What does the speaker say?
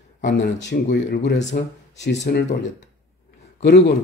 안나는 친구의 얼굴에서 시선을 돌렸다. 그러고는.